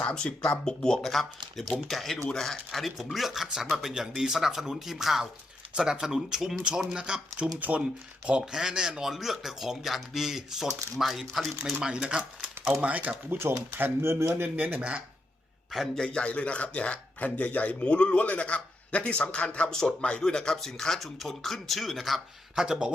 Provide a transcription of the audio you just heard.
30 กรัมบวกๆนะครับ เดี๋ยวผมแกะให้ดูนะฮะ อันนี้ผมเลือกคัดสรรมาเป็นอย่างดี สนับสนุนทีมข่าว สนับสนุนชุมชนนะครับ ชุมชนของแท้แน่นอน เลือกแต่ของอย่างดี สดใหม่ผลิตใหม่ๆนะครับ เอามาให้กับคุณผู้ชม แผ่นเนื้อๆเน้นๆเห็นไหมฮะ แผ่นใหญ่ๆเลยนะครับเนี่ยฮะแผ่นใหญ่ๆหมูล้วนๆเลยนะครับ และที่สำคัญทำสดใหม่ด้วยนะครับ สินค้าชุมชนขึ้นชื่อนะครับ ถ้าจะบอก